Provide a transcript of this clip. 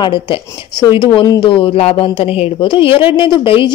ಮಾಡುತ್ತೆ. ಸೊ ಇದು ಒಂದು ಲಾಭ ಅಂತಾನೆ ಹೇಳ್ಬೋದು. ಎರಡನೇದು.